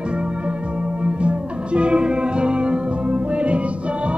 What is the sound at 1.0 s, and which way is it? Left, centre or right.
Music, right.